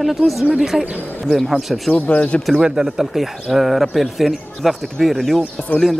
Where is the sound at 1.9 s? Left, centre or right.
Left.